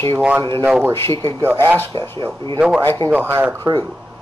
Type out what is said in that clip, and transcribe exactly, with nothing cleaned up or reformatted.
She wanted to know where she could go. Ask us, you know, you know where I can go hire a crew.